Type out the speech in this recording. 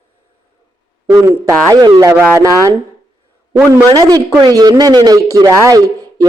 உன் தாயல்லவா நான்? உன் மனதிற்குள் என்ன நினைக்கிறாய்?